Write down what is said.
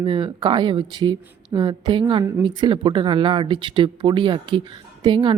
காய வச்சு தேங்காய் மிக்சியில் போட்டு நல்லா அடிச்சுட்டு பொடியாக்கி தேங்காய்.